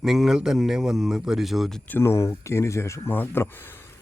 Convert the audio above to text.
നിങ്ങൾ തന്നെ വന്ന് പരിശോധിച്ച് നോക്കിയതിന് ശേഷം മാത്രം.